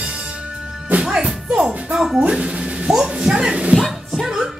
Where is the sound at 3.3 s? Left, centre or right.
Right.